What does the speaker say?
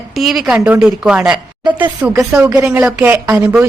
TV കണ്ടോണ്ടിരിക്കുവാണ്. ഇവിടുത്തെ സുഖ സൗകര്യങ്ങളൊക്കെ അനുഭവിച്ചു.